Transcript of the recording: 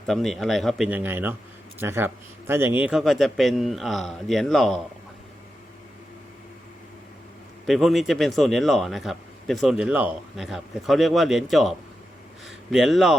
ตำหนิอะไรเขาเป็นยังไงเนาะนะครับ ถ้าอย่างนี้เขาก็จะเป็นเหรียญหล่อ เป็นพวกนี้จะเป็นโซนเหรียญหล่อนะครับ เป็นโซนเหรียญหล่อนะครับเขาเรียกว่าเหรียญจอบ เหรียญหล่อ